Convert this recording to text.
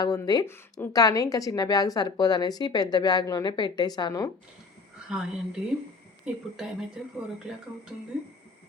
ఉంది. కానీ ఇంకా చిన్న బ్యాగ్ సరిపోదనేసి పెద్ద బ్యాగ్లోనే పెట్టేశాను. హాయ్ అండి. ఇప్పుడు టైం అయితే 4 o'clock అవుతుంది.